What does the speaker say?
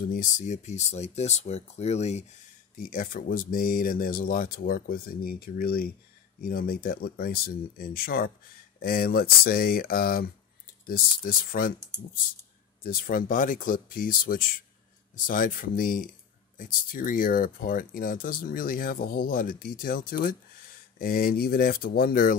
When you see a piece like this where clearly the effort was made and there's a lot to work with and you can really, you know, make that look nice and sharp. And let's say this front body clip piece, which aside from the exterior part, you know, it doesn't really have a whole lot of detail to it. And you even have to wonder,